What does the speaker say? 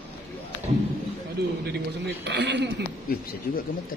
Aduh, udah di bawah semenit. Wih, bisa juga gemeter.